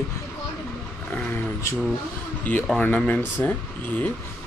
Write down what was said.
जो ये ऑर्नामेंट्स हैं ये।